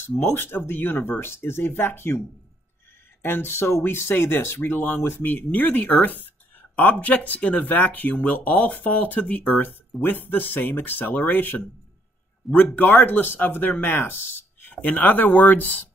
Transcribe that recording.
Most of the universe is a vacuum. And so we say this, read along with me. Near the Earth, objects in a vacuum will all fall to the Earth with the same acceleration, regardless of their mass. In other words,